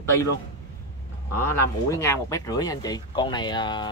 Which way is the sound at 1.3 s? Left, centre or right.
Centre.